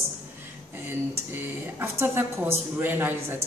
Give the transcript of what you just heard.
And after the course, we realized that